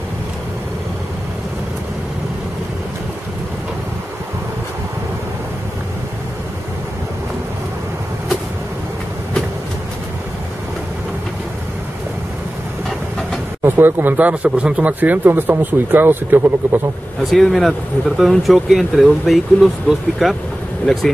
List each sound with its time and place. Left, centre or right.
13.7 s speech: right
17.3 s speech: centre
20.8 s speech: centre